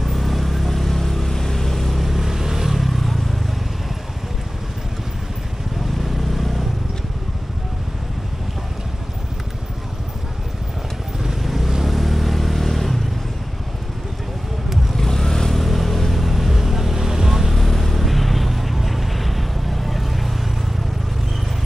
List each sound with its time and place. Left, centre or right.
0.0 s vehicle: centre
5.9 s vehicle: centre
11.4 s vehicle: centre
15.0 s vehicle: centre
15.5 s vehicle: centre
17.6 s vehicle: centre